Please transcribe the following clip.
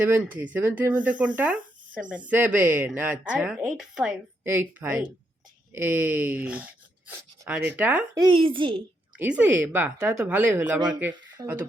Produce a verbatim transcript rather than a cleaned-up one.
Seven three seven থ্রির মধ্যে কোনটা? সেভেন। সেভেন, আচ্ছা। আর eight five. Eight five, eight. আর এটা? ইজি। ইজি, বাহ, তাহলে তো ভালোই হলো আমাকে অত।